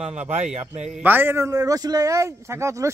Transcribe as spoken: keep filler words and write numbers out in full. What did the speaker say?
না ভাই, আপনি ভাই রসুল এই শাখাওয়াত।